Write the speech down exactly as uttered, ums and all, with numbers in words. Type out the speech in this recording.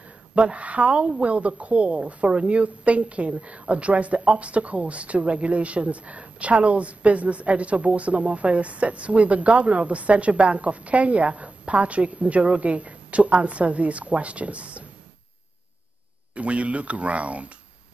But how will the call for a new thinking address the obstacles to regulations? Channel's business editor Boason Omofaye sits with the governor of the Central Bank of Kenya, Patrick Njoroge, to answer these questions. When you look around,